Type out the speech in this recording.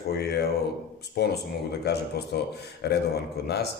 Koji je, evo, s ponosom mogu da kažem, postao redovan kod nas.